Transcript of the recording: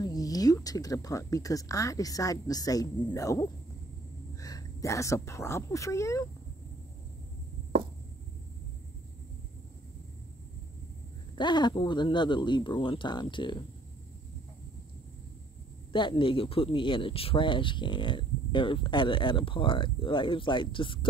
You took it a punt because I decided to say no. That's a problem for you? That happened with another Libra one time too. That nigga put me in a trash can at a park. Like, it was like, just